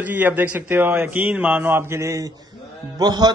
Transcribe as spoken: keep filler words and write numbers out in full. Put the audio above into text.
जी आप देख सकते हो, यकीन मानो आपके लिए बहुत।